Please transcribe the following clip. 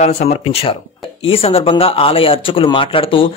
సమర్పించారు. ఈ సందర్భంగా ఆలయ అర్చకులు మాట్లాడుతూ.